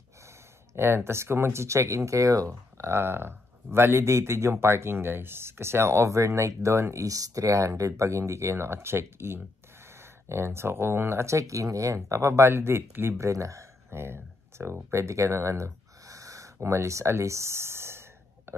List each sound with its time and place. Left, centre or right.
0.7 s speech: right
2.9 s speech: right
13.3 s a sound: right